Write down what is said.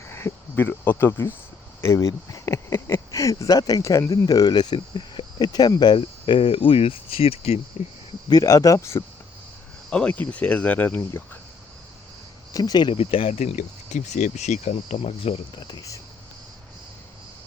Bir otobüs, evin. Zaten kendin de öylesin. Tembel, uyuz, çirkin bir adamsın. Ama kimseye zararın yok. Kimseyle bir derdin yok. Kimseye bir şey kanıtlamak zorunda değilsin.